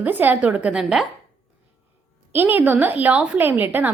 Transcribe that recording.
ചേർത്ത് കൊടുക്കുന്നുണ്ട്. ഇനി ഇതൊന്ന് ലോ ഫ്ലെയിമിലിട്ട്.